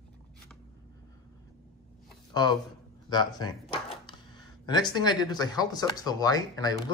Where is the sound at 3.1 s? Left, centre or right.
Centre.